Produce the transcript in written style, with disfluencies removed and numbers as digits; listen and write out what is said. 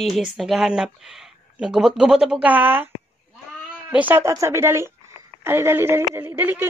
Bihis, naghahanap. Nagubot-gubot na po ka ha. Be, shout out sabi, dali. Ali, dali, dali, dali. Dali.